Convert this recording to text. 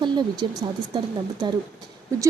పనిలో విజయం సాధిస్తారని నమ్ముతారు.